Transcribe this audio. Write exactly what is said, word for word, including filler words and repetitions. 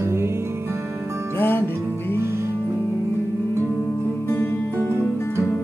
Blinding me.